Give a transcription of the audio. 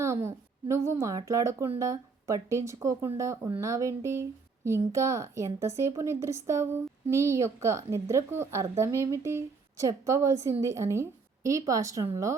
నువ్వు మాట్లాడకుండా పట్టించుకోకుండా ఉన్నావేంటి? ఇంకా ఎంతసేపు నిద్రిస్తావు? నీ యొక్క నిద్రకు అర్థమేమిటి? చెప్పవలసింది అని ఈ పాశ్రంలో.